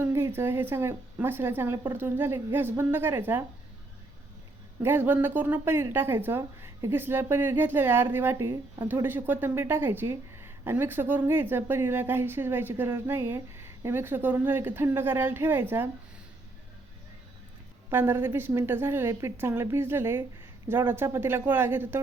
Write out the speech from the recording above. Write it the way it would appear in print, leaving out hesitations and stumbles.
घ्यायचं. हे चांगले मसाला चांगले परतून झाले की गॅस बंद करायचा. गॅस बंद करून पनीर टाकायचं. हे घिसलेलं पनीर घेतलेलं आहे अर्धी वाटी आणि थोडीशी कोथिंबीर टाकायची आणि मिक्स करून घ्यायचं. पनीरला काही शिजवायची गरज नाही आहे. हे मिक्स करून झालं की थंड करायला ठेवायचा. 15 ते 20 मिनटं झालेलं आहे, पीठ चांगलं भिजलेलं आहे. जेवढा चपातीला गोळा घेतो.